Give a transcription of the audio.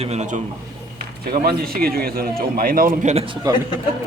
좀 제가 만진 시계 중에서는 조금 많이 나오는 편에 속합니다.